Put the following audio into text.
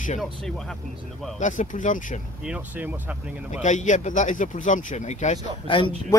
You not see what happens in the world? That's a presumption. You're not seeing what's happening in the world. Okay, yeah, but that is a presumption, okay? It's not a presumption.